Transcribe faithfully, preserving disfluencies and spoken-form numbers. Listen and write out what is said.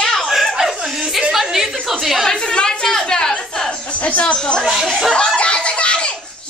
I just want to do the It's my musical dance. This is my two step. It's up. Oh, guys, I got it!